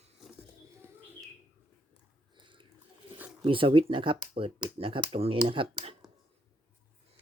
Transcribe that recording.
มีสวิตช์นะครับ เปิดปิดนะครับ ตรงนี้นะครับ